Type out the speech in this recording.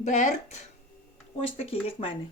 Берт. Ось такий, як в мене.